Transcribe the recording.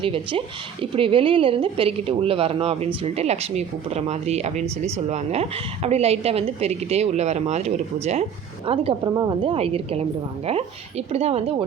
வச்சு இப்படி வெளியிலேருந்து பெருக்கிட்டு உள்ளே வரணும் அப்படின்னு சொல்லிட்டு லக்ஷ்மியை கூப்பிடுற மாதிரி அப்படின்னு சொல்லி சொல்லுவாங்க. அப்படி லைட்டாக வந்து பெருக்கிட்டே உள்ளே வர மாதிரி ஒரு பூஜை. அதுக்கப்புறமா வந்து ஐயர் கிளம்பிடுவாங்க. இப்படி தான் வந்து.